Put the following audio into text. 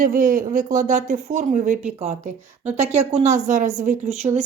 Викладати форму і випікати. Ну, так як у нас зараз виключили.